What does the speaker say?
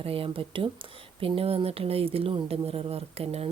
ചെയ്യാൻ പറ്റും. പിന്നെ വന്നിട്ടുള്ള ഇതിലും ഉണ്ട് മിറർ വർക്ക് തന്നെയാണ്.